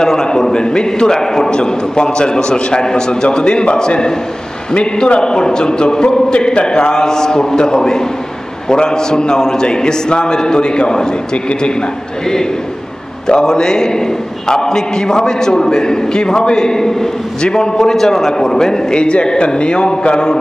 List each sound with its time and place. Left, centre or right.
0.0 s a man's voice: centre
13.3 s a man's voice: centre